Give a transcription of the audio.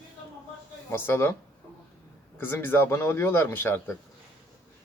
Masalım. Kızım, bize abone oluyorlarmış artık.